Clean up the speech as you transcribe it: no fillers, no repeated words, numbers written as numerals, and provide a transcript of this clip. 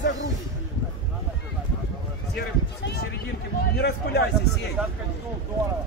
Загрузить. Серый, в серединке, не распыляйся, Сень.